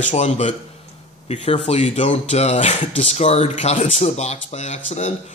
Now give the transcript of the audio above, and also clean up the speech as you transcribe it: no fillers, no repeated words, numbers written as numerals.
One, but be careful you don't discard contents of the box by accident.